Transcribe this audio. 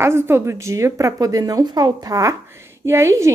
Quase todo dia, pra poder não faltar. E aí, gente,